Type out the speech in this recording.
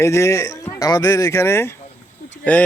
এই যে আমাদের এখানে।